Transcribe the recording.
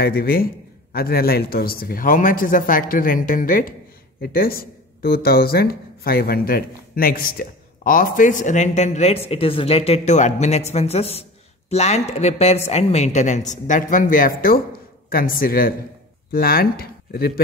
ಇದ್ದೀವಿ, ಅದನ್ನೆಲ್ಲ ಇಲ್ಲಿ ತೋರಿಸ್ತೀವಿ. How much is a factory rent and rate? It is 2500. Next, office rent and rates, it is related to admin expenses. Plant repairs and maintenance, that one we have to consider. Plant repair.